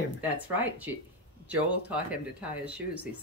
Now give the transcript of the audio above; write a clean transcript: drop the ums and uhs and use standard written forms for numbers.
That's right. Joel taught him to tie his shoes.